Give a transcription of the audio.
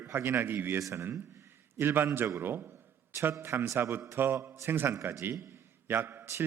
확인하기 위해서는 일반적으로 첫 탐사부터 생산까지 약